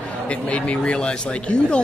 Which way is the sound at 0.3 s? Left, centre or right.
Left.